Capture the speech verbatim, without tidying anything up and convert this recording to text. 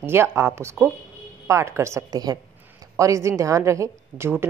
या आप उसको पाठ कर सकते हैं। और इस दिन ध्यान रहे, झूठ।